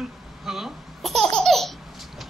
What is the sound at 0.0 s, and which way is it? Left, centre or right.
Babbling, centre.